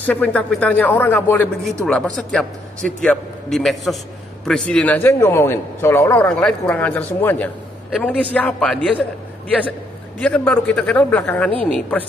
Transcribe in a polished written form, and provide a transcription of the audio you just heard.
Sepintar-pintarnya orang nggak boleh begitulah. Setiap di medsos presiden aja yang ngomongin, seolah-olah orang lain kurang ajar semuanya. Emang dia siapa? Dia kan baru kita kenal belakangan ini.